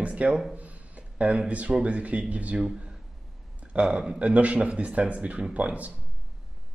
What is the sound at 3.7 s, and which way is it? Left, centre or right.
Speech, right.